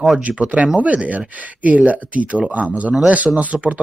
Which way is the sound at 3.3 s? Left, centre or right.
Centre.